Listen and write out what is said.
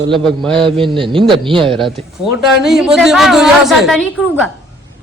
લગભગ માયાબેન ને નીંદર નહીં આવે રાતે. ફોટા નહીં, બધે બધું યાદ છે. નીકળું.